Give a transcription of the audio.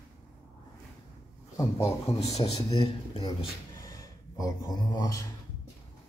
Buradan balkon hissəsidir. Belə bir balkonu var.